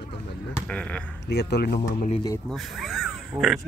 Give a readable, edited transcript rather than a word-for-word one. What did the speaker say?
Tamad na. Hindi ka tulad ng mga maliliit, no? Oo.